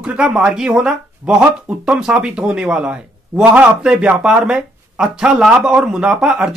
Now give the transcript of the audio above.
का मार्गी होना बहुत उत्तम साबित होने वाला है। वह अपने व्यापार में अच्छा लाभ और मुनाफा अर्जित।